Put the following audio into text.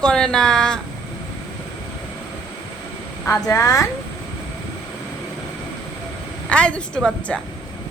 করে না। আজান, এই দুষ্টু বাচ্চা।